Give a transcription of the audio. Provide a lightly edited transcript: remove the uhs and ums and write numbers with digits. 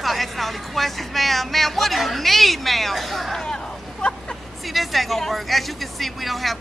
Start asking all the questions, ma'am. Ma'am, what do you need, ma'am? See, this ain't gonna work. As you can see, we don't have